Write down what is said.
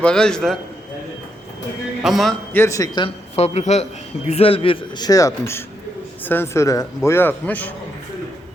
Bagajda. Ama gerçekten fabrika güzel bir şey atmış. Sen söyle, boya atmış.